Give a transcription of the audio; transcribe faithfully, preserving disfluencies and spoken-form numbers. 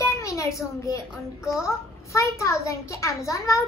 Ten winners होंगे, उनको five thousand के अमेज़न।